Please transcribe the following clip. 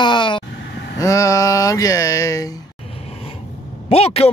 I'm gay. Welcome.